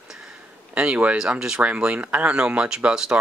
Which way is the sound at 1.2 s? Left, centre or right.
Centre.